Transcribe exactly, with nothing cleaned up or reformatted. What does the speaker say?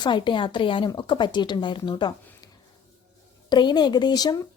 ആയിട്ട് യാത്ര ചെയ്യാനും ഒക്കെ പറ്റിയിട്ടുണ്ടായിരുന്നു കേട്ടോ. ട്രെയിൻ ഏകദേശം.